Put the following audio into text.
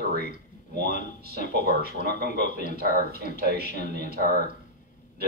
3, one simple verse. We're not going to go through the entire temptation, the entire